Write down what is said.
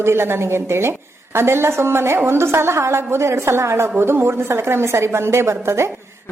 ಬರುದಿಲ್ಲ ನನಗೆ ಅಂತೇಳಿ. ಅದೆಲ್ಲ ಸುಮ್ಮನೆ. ಒಂದು ಸಲ ಹಾಳಾಗ್ಬೋದು, ಎರಡು ಸಲ ಹಾಳಾಗ್ಬೋದು, ಮೂರನೇ ಸಲಕ್ಕೆ ನಮಗೆ ಸರಿ ಬಂದೇ ಬರ್ತದೆ.